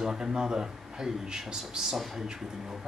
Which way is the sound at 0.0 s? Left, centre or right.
Centre.